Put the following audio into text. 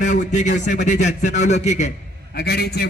उद्योग व्यवसायामध्ये ज्यांचं नाव लौकिक आहे, आघाडीचे.